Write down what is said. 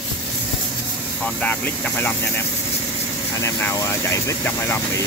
Honda Click 125 nha anh em. Anh em nào chạy Click 125 bị.